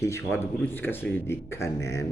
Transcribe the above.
সেই সদ্গুরুর কাছে যদি দীক্ষা নেন।